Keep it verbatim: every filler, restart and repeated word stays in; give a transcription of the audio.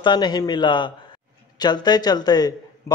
नहीं मिला। चलते चलते।